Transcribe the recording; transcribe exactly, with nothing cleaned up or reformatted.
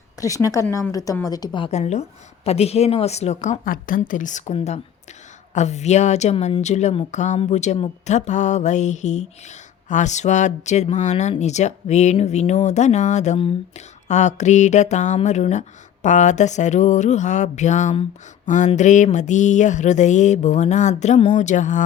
కృష్ణకర్ణామృతం మొదటి భాగంలో పదిహేనవ శ్లోకం అర్థం తెలుసుకుందాం. అవ్యాజ మంజుల ముఖాంబుజ ముగ్ధ భావై ఆస్వాద్యమాన నిజ వేణు వినోదనాదం ఆక్రీడతామరుణ పాద సరోరుహాభ్యాం మాంద్రే మదీయ హృదయే భువనాద్రమోజః.